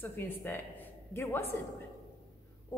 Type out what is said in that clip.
Så finns det gråa sidor.